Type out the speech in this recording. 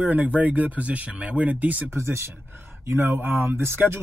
We're in a very good position, man. We're in a decent position. You know, the schedule.